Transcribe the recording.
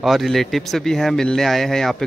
और रिलेटिव्स भी हैं, मिलने आए हैं यहाँ पे।